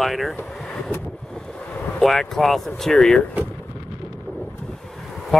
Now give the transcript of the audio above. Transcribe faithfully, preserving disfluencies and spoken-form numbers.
Liner, black cloth interior.